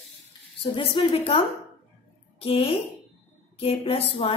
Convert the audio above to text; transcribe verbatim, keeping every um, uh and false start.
So this will become k, k plus one.